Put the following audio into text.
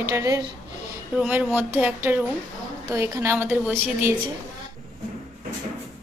থিয়েটারের রুমের মধ্যে একটা রুম, তো এখানে আমাদের বসিয়ে দিয়েছে।